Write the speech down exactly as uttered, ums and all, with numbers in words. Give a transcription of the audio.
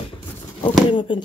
O cremă pentru